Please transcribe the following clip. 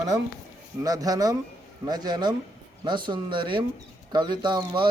న ధనం న జనం న సుందరీం కవితాం వా.